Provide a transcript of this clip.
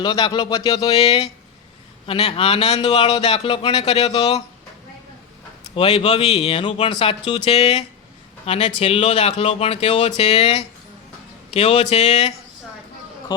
પહેલો દાખલો પત્યો તો એ. અને આનંદવાળો દાખલો કોણે કર્યો તો? વૈભવી. એનું પણ સાચું છે. અને છેલ્લો દાખલો પણ કેવો છે? કેવો છે?